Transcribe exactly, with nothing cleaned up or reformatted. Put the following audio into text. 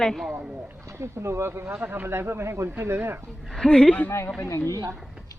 ที่สรุปว่าคุณพระก็ทำอะไรเพื่อไม่ให้คนขึ้นเลยเนี่ย ไม่ไม่เขาเป็นอย่างนี้